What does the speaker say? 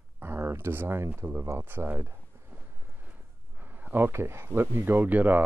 are designed to live outside. Okay, let me go get a